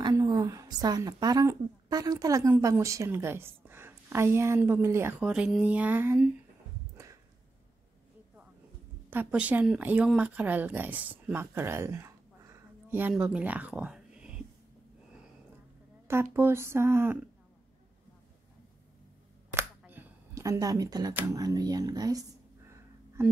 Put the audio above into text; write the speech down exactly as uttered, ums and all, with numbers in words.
Ano sana, parang, parang talagang bangus yan guys. Ayan, bumili ako rin yan. Tapos yan, yung mackerel guys. Mackerel. Yan, bumili ako. Tapos, uh, ang dami talagang ano yan guys.